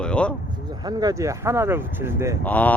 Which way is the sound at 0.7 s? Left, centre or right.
Centre.